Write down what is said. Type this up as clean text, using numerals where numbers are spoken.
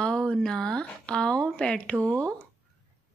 आओ ना, आओ बैठो।